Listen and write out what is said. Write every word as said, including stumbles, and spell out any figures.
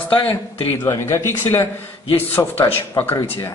Простая, три и два мегапикселя, есть soft-touch покрытие.